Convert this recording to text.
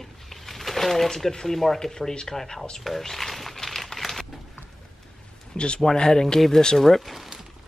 That's a good flea market for these kind of housewares. Just went ahead and gave this a rip.